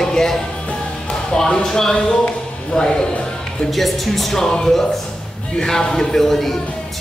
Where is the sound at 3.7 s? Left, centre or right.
Centre.